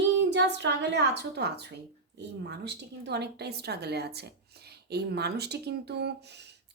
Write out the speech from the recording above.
যা স্ট্রাগলে আছো তো আছোই, এই মানুষটি কিন্তু অনেকটাই স্ট্রাগলে আছে। এই মানুষটি কিন্তু